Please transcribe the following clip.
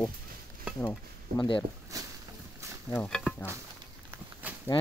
Ano, Commander. Yo, yan.